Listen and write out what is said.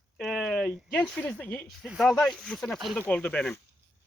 Genç filiz dalda bu sene fındık oldu benim.